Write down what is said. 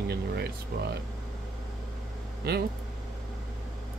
In the right spot. No.